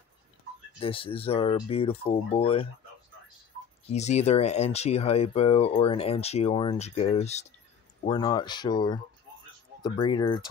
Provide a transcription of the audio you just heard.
This is our beautiful boy. He's either an Enchi Hypo or an Enchi Orange Ghost. We're not sure. The breeder